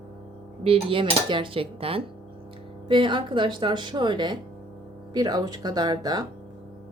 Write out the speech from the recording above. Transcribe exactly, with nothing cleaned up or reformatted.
Bir yemek gerçekten. Ve arkadaşlar, şöyle bir avuç kadar da.